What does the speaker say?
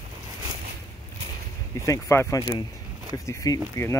You think 550 feet would be enough?